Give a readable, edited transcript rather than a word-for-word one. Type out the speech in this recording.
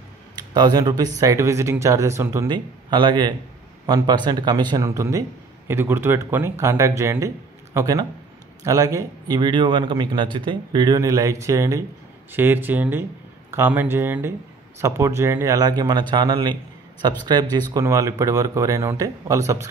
1000 rupees site visiting charges ఉంటుంది. అలాగే 1% commission ఉంటుంది. ఇది గుర్తుపెట్టుకొని కాంటాక్ట్ చేయండి, ఓకేనా? అలాగే ఈ వీడియో కనుక మీకు నచ్చితే వీడియోని లైక్ చేయండి, షేర్ చేయండి, కామెంట్ చేయండి, సపోర్ట్ చేయండి. అలాగే మన ఛానల్ని సబ్స్క్రైబ్ చేసుకుని వాళ్ళు ఇప్పటి వరకు ఎవరైనా ఉంటే వాళ్ళు సబ్స్క్రైబ్.